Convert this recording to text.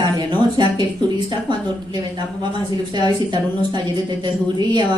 Área, ¿no? O sea, que el turista cuando le vendamos, vamos a decirle, usted va a visitar unos talleres de tejeduría, va